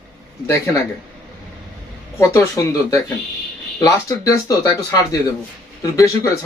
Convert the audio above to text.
দেখেন আগে কত সুন্দর, দেখেন লাস্টের ড্রেস তো, তাই একটু ছাড় দিয়ে দেবো, একটু বেশি করে।